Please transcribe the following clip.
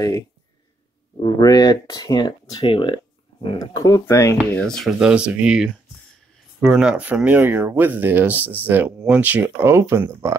A red tint to it. And the cool thing is, for those of you who are not familiar with this, is that once you open the